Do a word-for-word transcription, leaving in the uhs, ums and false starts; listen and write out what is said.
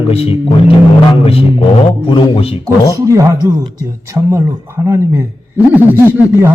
것이 있고 이렇게 노란 것이 있고 분홍 것이 있고. 그 술이 아주 저 참말로 하나님의 그 신비한.